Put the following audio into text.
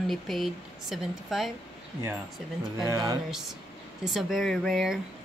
Only paid 75? Yeah. $75. This is a very rare.